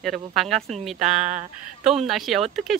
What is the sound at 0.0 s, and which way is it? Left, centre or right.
Speech, centre.